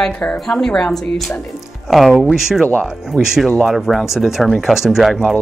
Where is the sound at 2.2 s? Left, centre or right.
Centre.